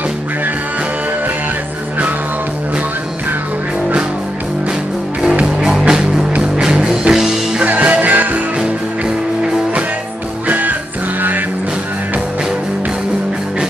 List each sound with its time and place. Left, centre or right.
5.7 s music: centre
6.5 s music: centre
7.6 s music: right
8.5 s music: right
10.4 s music: right